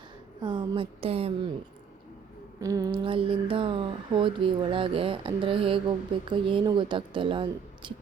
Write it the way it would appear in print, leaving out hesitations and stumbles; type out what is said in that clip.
ಮತ್ತು ಅಲ್ಲಿಂದ ಹೋದ್ವಿ ಒಳಗೆ. ಅಂದರೆ ಹೇಗೆ ಹೋಗಬೇಕು ಏನೂ ಗೊತ್ತಾಗ್ತಾಯಿಲ್ಲ. ಚಿಕ್ಕ.